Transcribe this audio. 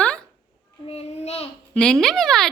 Nene. Nenne mi verdi?